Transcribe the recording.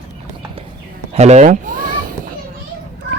Hello.